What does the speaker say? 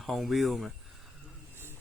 ဟောင်ပေးဦးမယ်။